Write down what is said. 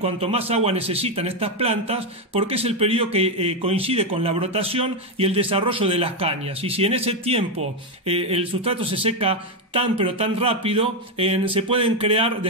Cuanto más agua necesitan estas plantas, porque es el periodo que coincide con la brotación y el desarrollo de las cañas. Y si en ese tiempo el sustrato se seca tan pero tan rápido, se pueden crear